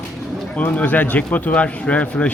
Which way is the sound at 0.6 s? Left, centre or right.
Left.